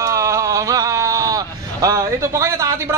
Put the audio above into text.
Itu pokoknya taati.